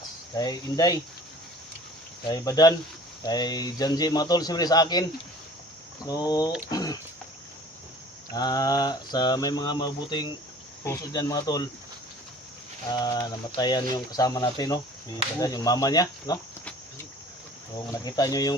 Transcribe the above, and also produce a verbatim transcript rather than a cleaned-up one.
Kay Inday, kay Badan, kay Janji mga tol, siyempre sa akin. So, ah, sa may mga mabuting puso dyan mga tol, ah, namatayan yung kasama natin, no? Si Badan, yung mama niya, no? So, nakita nyo yung